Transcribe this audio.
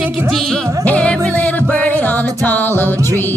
Chickadee, every little birdie on the tall oak tree.